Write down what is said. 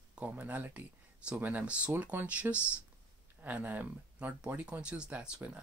Commonality. So when I'm soul conscious and I'm not body conscious, that's when